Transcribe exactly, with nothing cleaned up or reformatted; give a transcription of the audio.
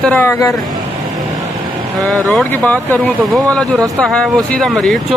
तरह अगर रोड की बात करूं तो वो वाला जो रास्ता है वो सीधा मरीड चौक।